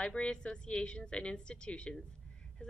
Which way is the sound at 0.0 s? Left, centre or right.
Centre.